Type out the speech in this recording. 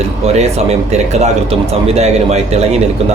ഒരേ സമയം തിരക്കഥാകൃത്തും സംവിധായകനുമായി തിളങ്ങി നിൽക്കുന്ന.